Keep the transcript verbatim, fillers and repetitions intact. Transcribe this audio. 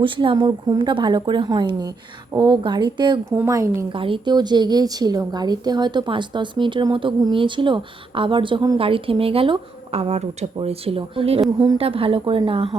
বুঝলাম ওর ঘুমটা ভালো করে হয়নি। ও গাড়িতে ঘুমায়নি, গাড়িতেও জেগেই ছিল। গাড়িতে হয়তো পাঁচ দশ মিনিটের মতো ঘুমিয়েছিল, আবার যখন গাড়ি থেমে গেল আবার উঠে পড়েছিল। ফুলির ঘুমটা ভালো করে না।